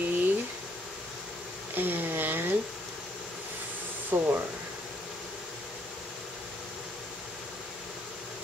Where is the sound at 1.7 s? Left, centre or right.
Right.